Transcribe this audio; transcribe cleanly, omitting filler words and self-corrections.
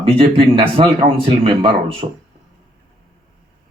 বিজেপির national council member also.